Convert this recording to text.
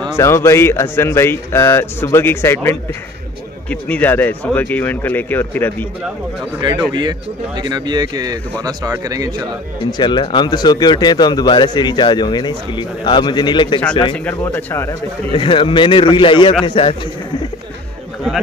सामा भाई, हसन भाई, सुबह की एक्साइटमेंट कितनी ज़्यादा है सुबह के इवेंट को लेके और फिर अभी? अब तो डेड हो गई है, लेकिन अभी है कि दोबारा स्टार्ट करेंगे इंशाल्लाह। इंशाल्लाह। हम तो सो के उठे हैं तो हम दोबारा से रिचार्ज होंगे ना इसके लिए। आप मुझे नहीं लगता कि सिंगर बहुत अच्छा आ रहा है, बेहतरीन। मैंने रुई लाई है अपने साथ।